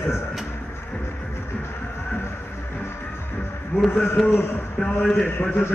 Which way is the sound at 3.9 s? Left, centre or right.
Left.